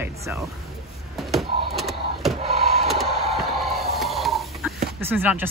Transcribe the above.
So this one's not just